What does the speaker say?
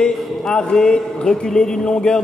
Arrêt, reculé d'une longueur.